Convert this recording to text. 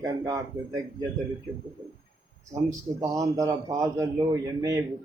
కృతజ్ఞతలు చెప్పుకుని సంస్కృతాంధ్ర భాషల్లో ఎంఏ.